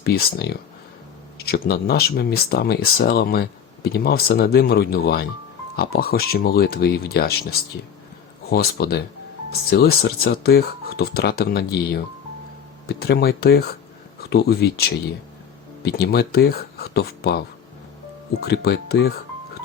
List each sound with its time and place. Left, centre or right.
0.0 s speech: left
8.4 s speech: left
18.4 s speech: left